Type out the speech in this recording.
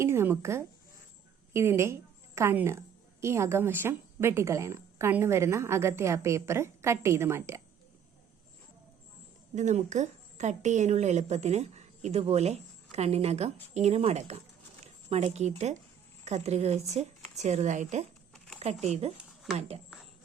ഇനി നമുക്ക് ഇതിന്റെ കണ്ണ് ഈ അകംവശം വെട്ടിക്കളയണം. കണ്ണ് വരുന്ന അകത്തെ ആ പേപ്പർ കട്ട് ചെയ്ത് മാറ്റാം. ഇത് നമുക്ക് കട്ട് ചെയ്യാനുള്ള എളുപ്പത്തിന് ഇതുപോലെ കണ്ണിനകം ഇങ്ങനെ മടക്കാം. മടക്കിയിട്ട് കത്രിക വെച്ച് ചെറുതായിട്ട് കട്ട് ചെയ്ത് മാറ്റാം.